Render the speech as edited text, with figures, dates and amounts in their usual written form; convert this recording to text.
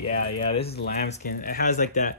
Yeah, this is lambskin. It has like that.